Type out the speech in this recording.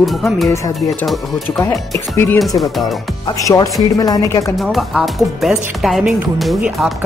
होगा, मेरे साथ भी अच्छा हो चुका है, एक्सपीरियंस से बता रहा हूँ। अब शॉर्ट्स फीड में लाने क्या करना होगा, आपको बेस्ट टाइमिंग ढूंढनी होगी। आपका।